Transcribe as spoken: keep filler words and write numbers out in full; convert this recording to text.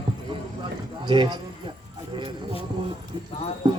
జై.